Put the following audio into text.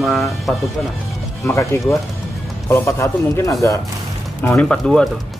Sepatu gua, nah, sama kaki gua. Kalau 41 mungkin agak, nah ini 42 tuh.